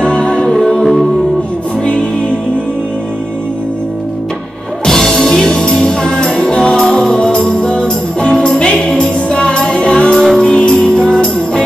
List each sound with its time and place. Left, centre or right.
0.0 s music: left
4.8 s music: centre
10.1 s music: centre